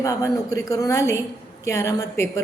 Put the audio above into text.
बाबा नोकरी करून आले की आरामात पेपर.